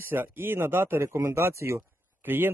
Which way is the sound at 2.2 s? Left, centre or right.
Right.